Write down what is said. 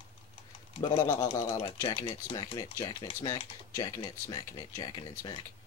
Jacking it, smacking it, jacking it, smack, jacking it, smacking it, jacking it, smack.